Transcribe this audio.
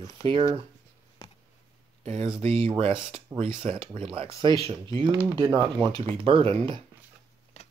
Fear is the rest, reset, relaxation. You did not want to be burdened.